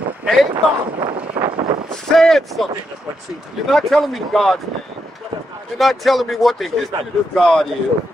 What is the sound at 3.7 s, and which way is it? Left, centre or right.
Speech, centre.